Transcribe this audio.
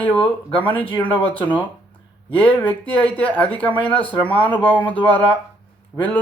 నీవు గమనించి ఉండవచ్చును. ఏ వ్యక్తి అయితే అధికమైన శ్రమానుభవము ద్వారా వెళ్ళు.